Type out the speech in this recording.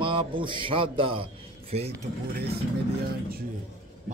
Uma buchada, feito por esse meliante.